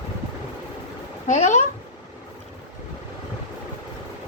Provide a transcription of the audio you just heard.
হয়ে গেল।